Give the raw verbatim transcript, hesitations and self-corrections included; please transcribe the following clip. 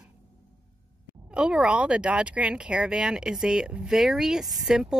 Overall, the Dodge Grand Caravan is a very simple